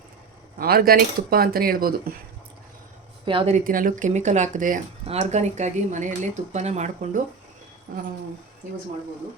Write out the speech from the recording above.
Organic ತುಪ್ಪ ಅಂತಲೇ ಹೇಳ್ಬೋದು. ಯಾವುದೇ ರೀತಿಯಲ್ಲೂ ಕೆಮಿಕಲ್ ಹಾಕದೆ ಆರ್ಗಾನಿಕ್ಕಾಗಿ ಮನೆಯಲ್ಲೇ ತುಪ್ಪನ ಮಾಡಿಕೊಂಡು ಯೂಸ್ ಮಾಡ್ಬೋದು.